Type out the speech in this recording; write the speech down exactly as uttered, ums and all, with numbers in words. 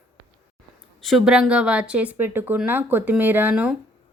శుభ్రంగా వాష్ చేసి పెట్టుకున్న కొత్తిమీరను.